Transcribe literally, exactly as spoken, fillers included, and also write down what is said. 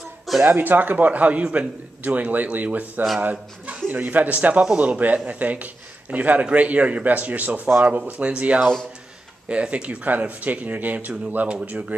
But Abby, talk about how you've been doing lately with, uh, you know, you've had to step up a little bit, I think, and you've had a great year, your best year so far, but with Lindsay out, I think you've kind of taken your game to a new level. Would you agree?